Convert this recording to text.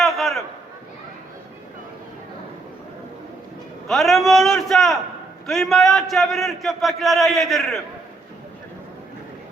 Yakarım. Karım olursa kıymaya çevirir köpeklere yediririm.